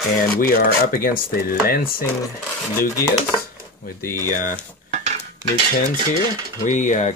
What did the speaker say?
And we are up against the Lansing Lugias with the new 10s here. We